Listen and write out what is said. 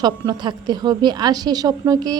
স্বপ্ন থাকতে হবে, আর সেই স্বপ্নকে।